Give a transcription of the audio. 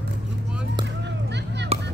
2-1.